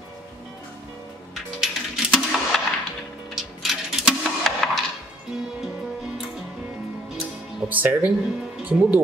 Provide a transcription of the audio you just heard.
Observem que mudou.